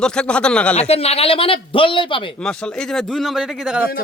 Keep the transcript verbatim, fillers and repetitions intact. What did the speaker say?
দর থাকবে হাতের নাগালে। হাতের নাগালে মানে ধরলেই পাবে। মার্শাল। এই যে ভাই দুই নম্বর, এটা কি দেখা যাচ্ছে?